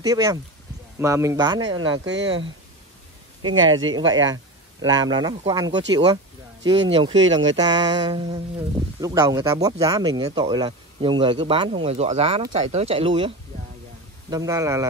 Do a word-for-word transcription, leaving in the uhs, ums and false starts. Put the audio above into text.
Tiếp em mà mình bán ấy là cái cái nghề gì cũng vậy à, làm là nó có ăn có chịu á, chứ nhiều khi là người ta lúc đầu người ta bóp giá mình, cái tội là nhiều người cứ bán không rồi dọa giá nó chạy tới chạy lui á, đâm ra là, là.